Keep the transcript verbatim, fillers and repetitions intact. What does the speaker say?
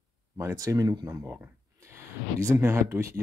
Meine zehn Minuten am Morgen. Und die sind mir halt durch